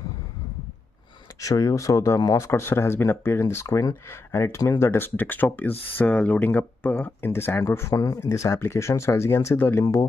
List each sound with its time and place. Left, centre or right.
1.4 s speech: left
3.6 s speech: left
4.3 s speech: left
7.9 s speech: left
8.2 s speech: left